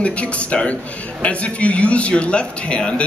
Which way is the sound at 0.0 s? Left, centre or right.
Left.